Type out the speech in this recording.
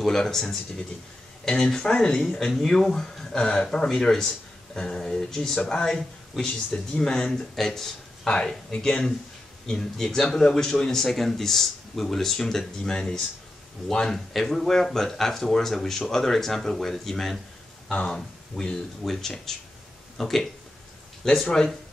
A lot of sensitivity. And then finally, a new parameter is G sub I, which is the demand at I. Again, in the example I will show in a second, this we will assume that demand is 1 everywhere, but afterwards I will show other example where the demand will change. Okay, let's try.